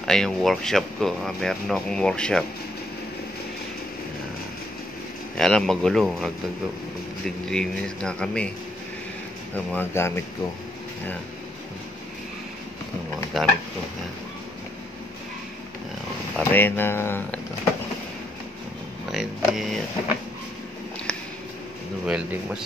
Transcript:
Ay, yung workshop ko. Meron akong workshop. Kaya lang magulo. Naglinis nga kami ng mga gamit ko. Ayan. Ang mga gamit ko. Ayan. Barena. Ito. Welding. Welding machine.